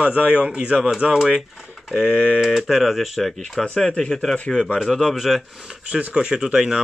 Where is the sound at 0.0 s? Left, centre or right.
Right.